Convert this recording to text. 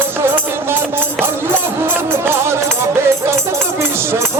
বিমান, আল্লাহু আকবার রবে কাসত বিশ্ব।